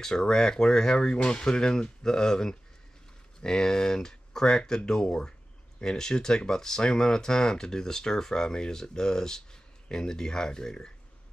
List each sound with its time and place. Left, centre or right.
0.0 s speech: left
0.9 s speech: left